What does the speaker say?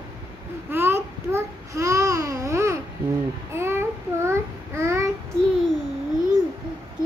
H for hat. A for a king.